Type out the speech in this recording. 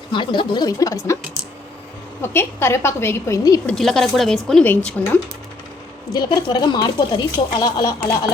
మాడకుండా దూరంగా వేయించుకొని పక్కన తీసుకున్నాం. ఓకే, కరివేపాకు వేగిపోయింది. ఇప్పుడు జీలకర్ర కూడా వేసుకొని వేయించుకుందాం. జీలకర్ర త్వరగా మాడిపోతుంది. సో అలా అలా అలా అలా.